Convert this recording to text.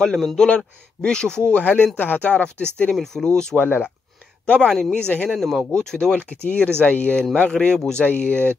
أقل من دولار، بيشوفوه هل انت هتعرف تستلم الفلوس ولا لا. طبعا الميزة هنا ان موجود في دول كتير زي المغرب وزي.